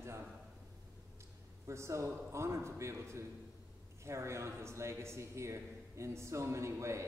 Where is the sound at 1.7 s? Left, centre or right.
Right.